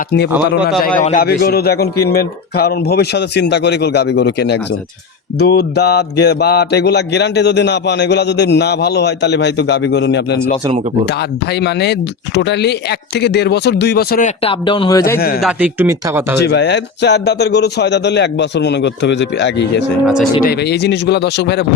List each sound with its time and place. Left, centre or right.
0.9 s a man's voice: left
2.0 s mantra: left
11.6 s mantra: left; by 15.2 s centre
15.4 s a man's voice: centre
16.4 s mantra: left